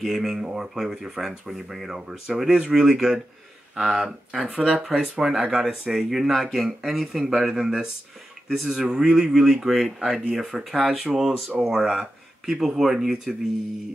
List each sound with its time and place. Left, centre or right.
0.0 s speech: centre
9.4 s speech: centre